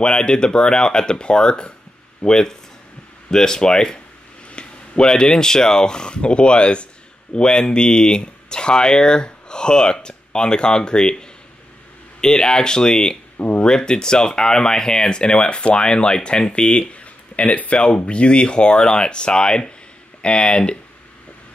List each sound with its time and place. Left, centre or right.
0.0 s speech: left
4.5 s a sound: left
5.0 s speech: left
13.4 s a sound: left
13.7 s speech: left
17.4 s speech: left